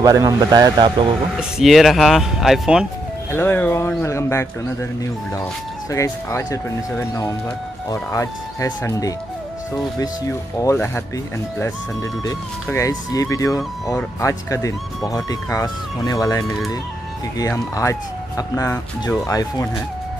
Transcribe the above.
बारे में हम बताया था आप लोगों को। ये रहा iPhone. Hello everyone, welcome back to another new vlog. So guys, आज है 27 नवंबर और आज है Sunday. So wish you all a happy and blessed Sunday today. So guys, ये वीडियो और आज का दिन बहुत ही खास होने वाला है मेरे लिए, क्योंकि हम आज अपना जो आईफोन है।